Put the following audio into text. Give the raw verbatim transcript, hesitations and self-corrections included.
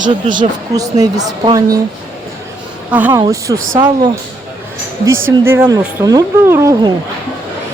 Дуже-дуже вкусний в Іспанії. Ага, ось у сало вісім дев'яносто. Ну, дорого.